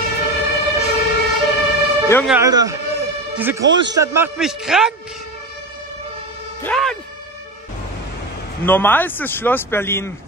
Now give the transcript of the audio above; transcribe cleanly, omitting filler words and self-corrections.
Junge, Alter, diese Großstadt macht mich krank! Krank! Normalstes Schloss Berlin.